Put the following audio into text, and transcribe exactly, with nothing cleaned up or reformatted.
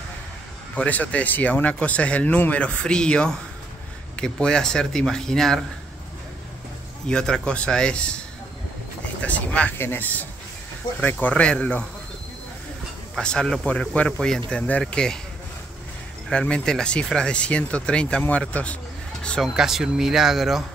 Por eso te decía, una cosa es el número frío que puede hacerte imaginar y otra cosa es estas imágenes, recorrerlo, pasarlo por el cuerpo y entender que realmente las cifras de ciento treinta muertos son casi un milagro.